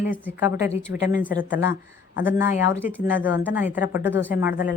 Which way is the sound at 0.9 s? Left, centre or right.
Left.